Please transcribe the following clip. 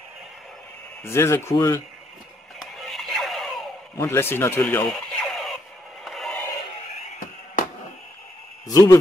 Sehr, sehr cool. Und lässt sich natürlich auch so bewegen.